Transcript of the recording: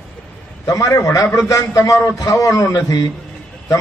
તમારે વડાપ્રધાન તમારો થવાનો નથી.